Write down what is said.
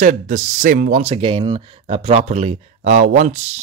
The SIM once again properly. Once.